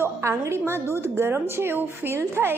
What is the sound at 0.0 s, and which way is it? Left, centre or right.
A woman's voice, right.